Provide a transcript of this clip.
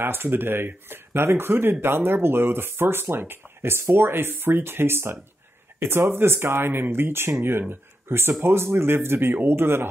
Master the Day. Now, I've included down there below the first link is for a free case study. It's of this guy named Li Qingyun, who supposedly lived to be older than